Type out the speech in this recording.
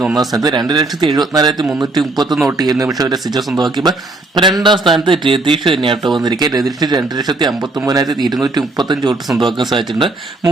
ഒന്നാം സ്ഥാനത്ത് 2,74,331 വോട്ട് ഈ നിമിഷം വരെ സിജോ സ്വന്തമാക്കിയപ്പോൾ രണ്ടാം സ്ഥാനത്ത് രതീഷ് തന്നെയാട്ടോ വന്നിരിക്കുക. രതീഷിന് 2,59,235 വോട്ട് സ്വന്തമാക്കാൻ സാധിച്ചിട്ടുണ്ട്.